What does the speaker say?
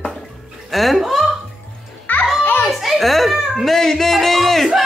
En? En? Nee, nee, nee, nee.